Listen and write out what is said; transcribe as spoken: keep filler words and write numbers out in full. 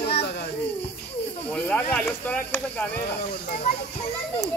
Πολλά καλή, ως τώρα έπιασε κανένα.